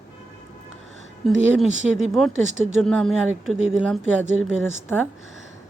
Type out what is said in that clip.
দিয়ে মিশিয়ে দিব। টেস্টের জন্য আমি আরেকটু দিয়ে দিলাম পেঁয়াজের বেরেস্তা।